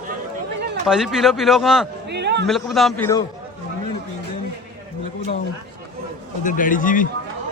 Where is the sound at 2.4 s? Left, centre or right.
Centre.